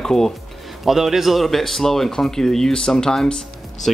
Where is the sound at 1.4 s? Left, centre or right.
Centre.